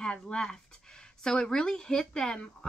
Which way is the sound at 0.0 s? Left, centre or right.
Left.